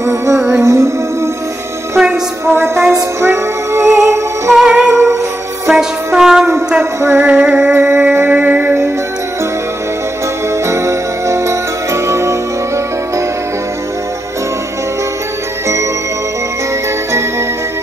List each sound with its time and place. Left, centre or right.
0.0 s music: right
2.4 s music: right
4.6 s music: centre
4.9 s music: right
5.7 s music: centre
6.8 s music: right
7.2 s music: centre
7.7 s music: right
8.3 s a sound: right
10.7 s music: right